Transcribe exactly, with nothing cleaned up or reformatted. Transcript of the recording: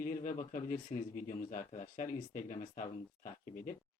Ve bakabilirsiniz videomuza arkadaşlar. Instagram hesabımızı takip edip.